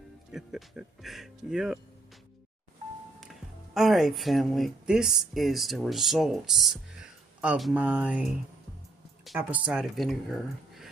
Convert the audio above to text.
Yep. All right, family, this is the results of my apple cider vinegar.